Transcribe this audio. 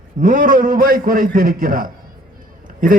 100 ரூபாய் குறைத்திருக்கிறார். இதை